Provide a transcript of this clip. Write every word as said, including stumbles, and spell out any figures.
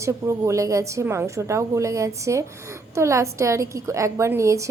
পুরো গলে গেছে, মাংসটাও গলে গেছে। তো লাস্টে আর কি একবার নিয়েছি।